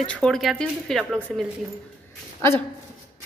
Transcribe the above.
छोड़ के आती हूँ तो फिर आप लोग से मिलती हूँ। आ जाओ।